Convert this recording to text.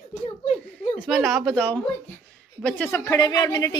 इस्माइल आप बताओ, बच्चे सब खड़े हुए और मैंने।